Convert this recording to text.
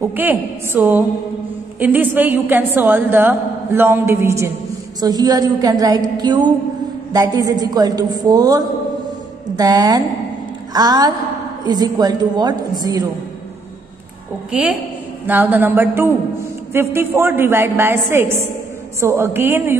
Okay, so in this way you can solve the long division. So here you can write Q, that is equal to 4, then R is equal to what? 0. Okay, now the number 2, 54 divided by 6. So again you